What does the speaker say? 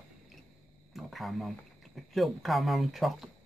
Not caramel. It's still caramel and chocolate.